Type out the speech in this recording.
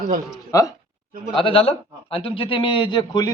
हा, आता झालं. आणि तुमची ते मी जे खोली.